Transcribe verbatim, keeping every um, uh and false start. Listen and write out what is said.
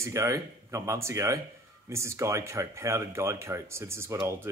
Ago, not months ago. And this is guide coat, powdered guide coat. So this is what I'll do.